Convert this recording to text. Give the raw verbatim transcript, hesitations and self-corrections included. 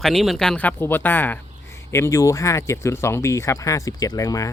คันนี้เหมือนกันครับคูโบต้า เอ็ม ยู ห้าเจ็ดศูนย์สอง บี ครับ ห้าสิบเจ็ด แรงม้า